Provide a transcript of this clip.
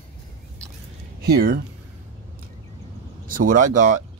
Here. So what I got